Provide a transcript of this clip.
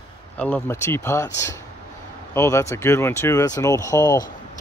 I love my teapots. Oh, that's a good one too. That's an old Hall.